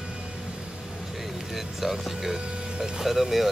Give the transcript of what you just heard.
所以你就找几个，他都没有。